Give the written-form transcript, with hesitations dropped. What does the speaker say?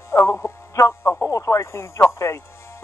A horse racing jockey.